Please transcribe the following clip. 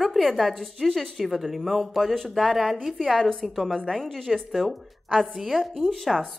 Propriedades digestivas do limão podem ajudar a aliviar os sintomas da indigestão, azia e inchaço.